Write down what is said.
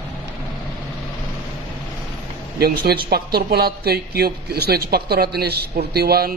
Yung stowage factor pala, stowage factor natin is 41.